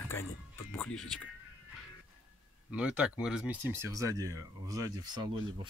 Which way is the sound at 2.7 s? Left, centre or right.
Centre.